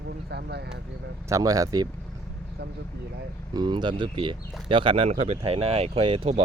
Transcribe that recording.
ผม350ครับ 350 ซ้ำสุปีไร อืมจำทุกปี เดี๋ยวคันนั้นค่อยไปไถหน้าค่อยโทรบอก